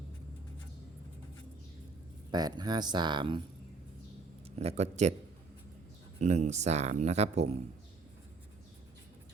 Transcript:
853 แล้วก็ 713 นะครับผม